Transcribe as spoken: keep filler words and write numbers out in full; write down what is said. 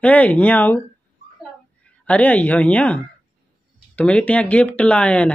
ए हियाँ आओ। अरे अइहो हियाँ, तुम्हारे तिहाँ गिफ्ट लायन।